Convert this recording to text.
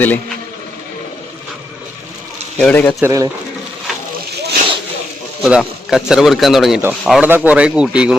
ഇതില് എവിടെ കച്ചറകള്? അതാ കച്ചറ പെറുക്കാൻ തുടങ്ങിട്ടോ. അവിടെ കുറെ കൂട്ടിക്കണു.